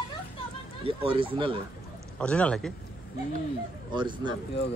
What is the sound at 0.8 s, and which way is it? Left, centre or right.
Speech, centre.